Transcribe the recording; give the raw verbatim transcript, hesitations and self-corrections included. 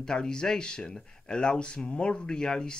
Mentalization allows more realistic.